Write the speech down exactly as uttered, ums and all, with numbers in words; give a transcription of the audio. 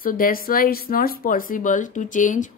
So that's why it's not possible to change.